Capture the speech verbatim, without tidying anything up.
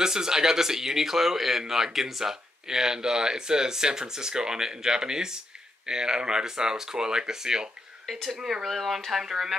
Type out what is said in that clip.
This is, I got this at Uniqlo in uh, Ginza, and uh, it says San Francisco on it in Japanese. And I don't know, I just thought it was cool. I like the seal. It took me a really long time to remember.